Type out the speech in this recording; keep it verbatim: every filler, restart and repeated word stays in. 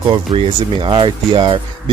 Recovery, you see me, R T R.